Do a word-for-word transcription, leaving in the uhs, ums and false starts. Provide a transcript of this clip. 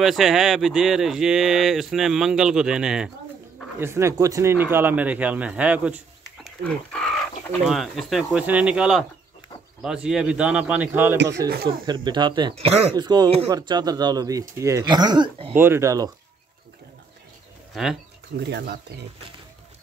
वैसे है अभी देर, ये इसने मंगल को देने हैं। इसने कुछ नहीं निकाला मेरे ख्याल में, है कुछ? हाँ, इसने कुछ नहीं निकाला। बस ये अभी दाना पानी खा ले, बस इसको फिर बिठाते हैं। इसको ऊपर चादर डालो भी, ये बोरी डालो। हैं? लाते हैं।